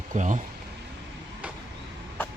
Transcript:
있고요.